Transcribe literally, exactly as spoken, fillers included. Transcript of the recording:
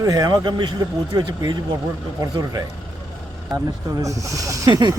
ഹേമ കമ്മീഷനിൽ പൂത്തി വെച്ച് പേജ് പുറത്തുവിടട്ടെ. ഇഷ്ടമുള്ളൊരു.